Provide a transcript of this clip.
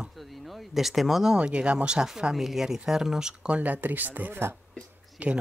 De este modo llegamos a familiarizarnos con la tristeza, que